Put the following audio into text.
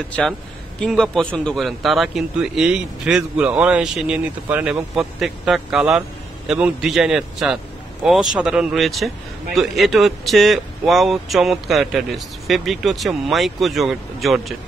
চান কিংবা পছন্দ করেন, তারা কিন্তু এই ড্রেসগুলো অনায়াসে নিয়ে নিতে পারেন এবং প্রত্যেকটা কালার এবং ডিজাইনের চার্ট অসাধারণ রয়েছে। তো এটা হচ্ছে ওয়াও চমৎকার একটা ড্রেস। ফেব্রিকটা হচ্ছে মাইক্রো জর্জেট।